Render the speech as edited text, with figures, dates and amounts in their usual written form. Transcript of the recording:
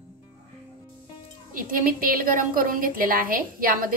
इथे मी तेल गरम करून घेतलेलं आहे. यामध्ये